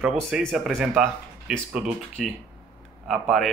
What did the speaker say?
Para vocês e apresentar esse produto que aparece.